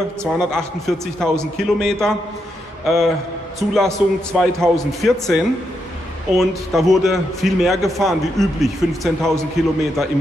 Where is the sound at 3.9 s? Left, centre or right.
Centre.